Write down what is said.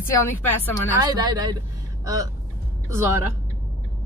Komercijalnih pesama nešto. Ajde, ajde, ajde. Zora.